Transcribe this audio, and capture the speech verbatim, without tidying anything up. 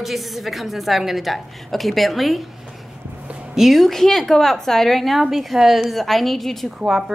Jesus, if it comes inside, I'm gonna die. Okay, Bentley, you can't go outside right now because I need you to cooperate.